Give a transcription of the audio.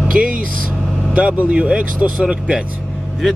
Case WX145.